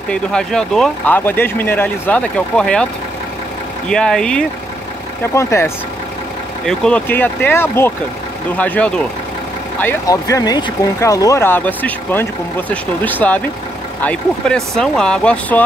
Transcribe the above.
Do radiador, água desmineralizada, que é o correto. E aí, o que acontece? Eu coloquei até a boca do radiador. Aí, obviamente, com o calor, a água se expande, como vocês todos sabem. Aí, por pressão, a água sobe.